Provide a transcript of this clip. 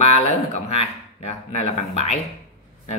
3 lớn hơn cộng 2. Đó, này là bằng 7. Nên